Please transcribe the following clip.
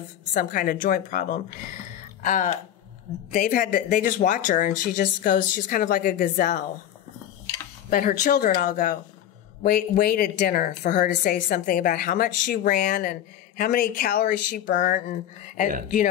Some kind of joint problem. They just watch her, and she just goes, she's kind of like a gazelle. But her children all go, wait at dinner for her to say something about how much she ran and how many calories she burnt and